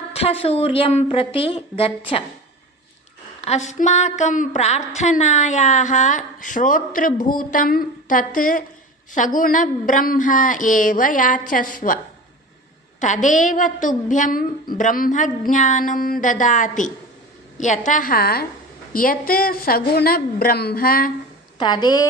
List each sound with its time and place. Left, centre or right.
0.1 s a woman's voice: left
3.3 s a woman's voice: left
13.0 s a woman's voice: left
21.5 s a woman's voice: centre